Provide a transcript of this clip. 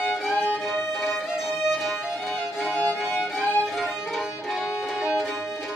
(no speech)